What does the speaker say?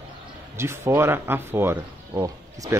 De fora a fora, ó, que espetáculo.